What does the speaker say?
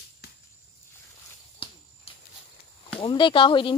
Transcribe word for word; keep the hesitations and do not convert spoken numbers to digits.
Umday kahoy din.